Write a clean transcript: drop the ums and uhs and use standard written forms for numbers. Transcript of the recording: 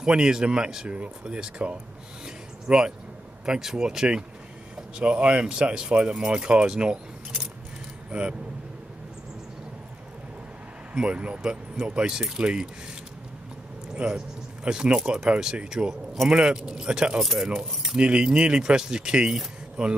20 is the maximum for this car. Right, thanks for watching. So I am satisfied that my car is not, well, not, but not basically, has not got a parasitic draw. I'm going to attack. I better not. Nearly press the key.